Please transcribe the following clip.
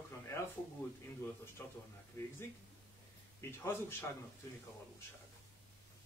Gyakran elfogult, indulatos csatornák végzik, így hazugságnak tűnik a valóság.